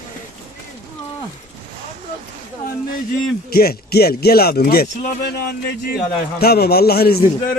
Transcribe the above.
Anneciğim. Gel gel gel abim gel. Karşıla beni anneciğim. Tamam, Allah'ın izniyle.